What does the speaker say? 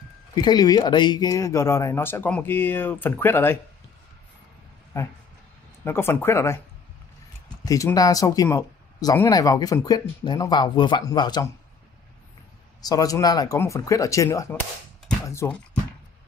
Quý khách lưu ý ở đây cái GR này nó sẽ có một cái phần khuyết ở đây. Đây, nó có phần khuyết ở đây. Thì chúng ta sau khi mà gióng cái này vào cái phần khuyết đấy, nó vào vừa vặn vào trong. Sau đó chúng ta lại có một phần khuyết ở trên nữa, ấn xuống.